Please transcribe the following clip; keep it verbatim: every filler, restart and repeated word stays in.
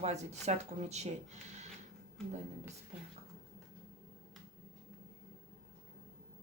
Увазі десятку мечей. Дай небезпека.